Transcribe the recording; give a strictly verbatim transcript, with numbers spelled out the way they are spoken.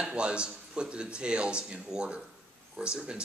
Was put the details in order. Of course, there have been